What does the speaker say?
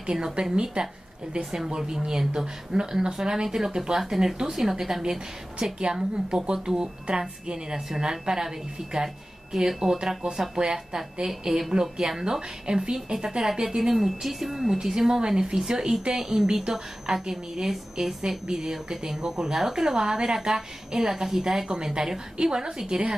Que no permita el desenvolvimiento. No solamente lo que puedas tener tú, sino que también chequeamos un poco tu transgeneracional para verificar que otra cosa pueda estarte bloqueando. En fin, esta terapia tiene muchísimo, muchísimo beneficio y te invito a que mires ese video que tengo colgado, que lo vas a ver acá en la cajita de comentarios. Y bueno, si quieres